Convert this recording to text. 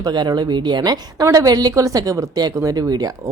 പ്രകാരമുള്ള വീഡിയോ ആണ്. നമ്മുടെ വെള്ളിക്കൊലുസൊക്കെ വൃത്തിയാക്കുന്ന ഒരു വീഡിയോ.